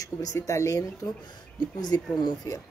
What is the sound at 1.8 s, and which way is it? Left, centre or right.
Speech, left.